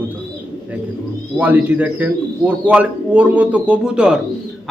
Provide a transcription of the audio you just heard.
দেখেন ওর কোয়ালিটি দেখেন, ওর মতো কবুতর।